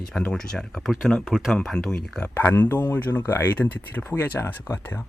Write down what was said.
반동을 주지 않을까. 볼트하면 반동이니까 반동을 주는 그 아이덴티티를 포기하지 않았을 것 같아요.